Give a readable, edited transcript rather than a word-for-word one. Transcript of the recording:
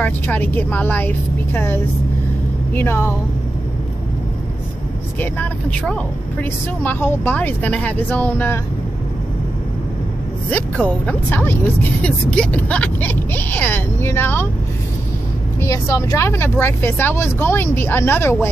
To try to get my life because, you know, it's getting out of control. Pretty soon my whole body's gonna have its own zip code. I'm telling you, it's getting out of hand, you know? Yeah, so I'm driving to breakfast. I was going the another way.